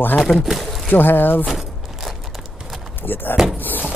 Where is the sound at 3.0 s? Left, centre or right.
Left.